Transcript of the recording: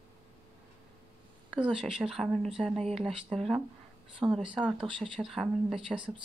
Qızıl şəkər xəmirinin üzərinə yerləşdirirəm. Sonra isə artıq şəkər xəmirini də kəsib.